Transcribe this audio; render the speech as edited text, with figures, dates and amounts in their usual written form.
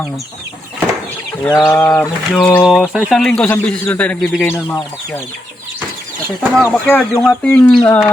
Kaya medyo sa isang linggo, isang beses lang tayo nagbibigay ng mga kabakyard. Kasi ito mga kabakyard, yung ating